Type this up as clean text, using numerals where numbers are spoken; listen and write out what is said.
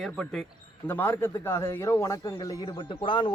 ஏற்பட்டு இந்த மார்க்கத்துக்காக இரவு வணக்கங்களில் ஈடுபட்டு குர்ஆன்.